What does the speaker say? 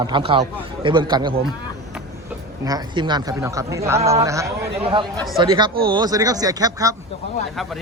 ถามข่าวไปเบิ่งกันครับผม นะฮะทีมงานครับพี่น้องครับนี่ร้านเรานะฮะ สวัสดีครับโอ้โหสวัสดีครับเสียแคปครับ ครับ.